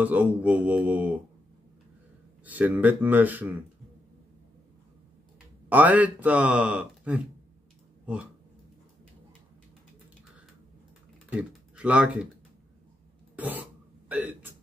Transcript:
Oh, wow, wow, wow. Bisschen mitmischen. Alter! Nein. Oh. Ihn. Schlag ihn. Boah, Alter.